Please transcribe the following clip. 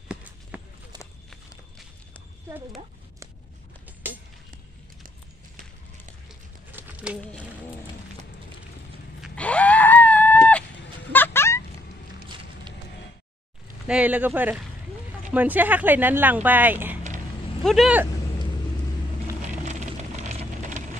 जादोंना? नै लोगोफोर, मोनसे हाख्लायनानै लांबाय। थुदो।